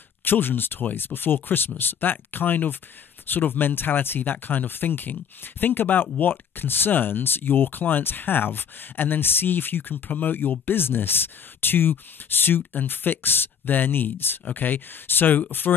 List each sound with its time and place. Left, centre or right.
0.2 s speech: left